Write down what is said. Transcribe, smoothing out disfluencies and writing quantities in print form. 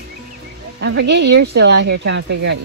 I forget you're still out here trying to figure out.